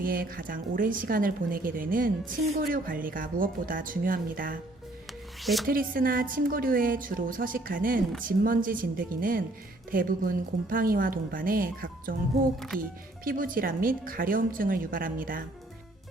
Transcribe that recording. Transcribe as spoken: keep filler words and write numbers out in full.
위에 가장 오랜 시간을 보내게 되는 침구류 관리가 무엇보다 중요합니다. 매트리스나 침구류에 주로 서식하는 집먼지 진드기는 대부분 곰팡이와 동반해 각종 호흡기, 피부질환 및 가려움증을 유발합니다.